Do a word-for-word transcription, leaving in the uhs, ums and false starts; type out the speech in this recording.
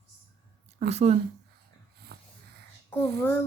Рослини. Ковил.